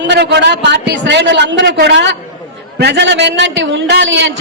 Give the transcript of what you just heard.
అందరూ కూడా, పార్టీ శ్రేణులందరూ కూడా ప్రజల వెన్నంటి ఉండాలి అని.